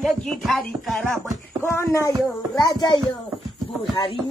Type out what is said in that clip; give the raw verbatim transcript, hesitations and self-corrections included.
घिढारी करबै कोना यो राजा यो बुढ़ारी।